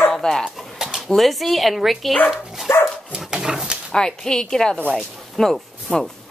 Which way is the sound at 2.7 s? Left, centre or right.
Left.